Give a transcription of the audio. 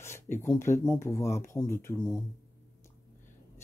Et complètement pouvoir apprendre de tout le monde.